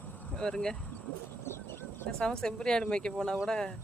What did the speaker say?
வருங்க. பேசாமல் செம்பரி ஆடு மேய்க்க போனால் கூட.